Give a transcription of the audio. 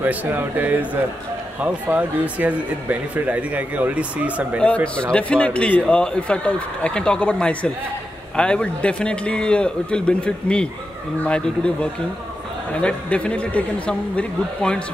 Question out here is, how far do you see has it benefited? I think I can already see some benefit, but how definitely, if I can talk about myself, I will definitely, it will benefit me in my day-to-day working, and I definitely taken some very good points.